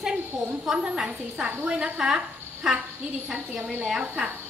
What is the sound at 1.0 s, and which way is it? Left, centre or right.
A woman's voice, right.